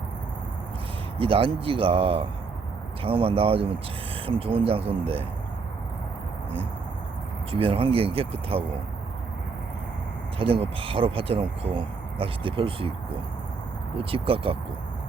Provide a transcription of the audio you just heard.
이 난지가 장어만 나와주면 참 좋은 장소인데, 예? 주변 환경이 깨끗하고 자전거 바로 받쳐놓고 낚싯대 펼 수 있고 또 집 가깝고.